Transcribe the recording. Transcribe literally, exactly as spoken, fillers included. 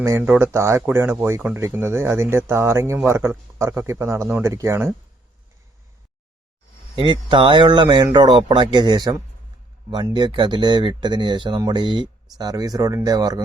Main road താഴെ കൂടിയാണ് പോയിക്കൊണ്ടിരിക്കുന്നത്. അതിന്റെ താറിങ്ങും വർക്ക് വർക്കൊക്കെ ഇപ്പോൾ നടന്നുകൊണ്ടിരിക്കുകയാണ്. ഇനി താഴെയുള്ള main road open ആക്കിയ ശേഷം, വണ്ടിയൊക്കെ അതിലേ വിട്ടതിന് ശേഷം നമ്മുടെ ഈ സർവീസ് റോഡിന്റെ വർക്കും.